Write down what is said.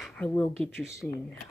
I will get you soon.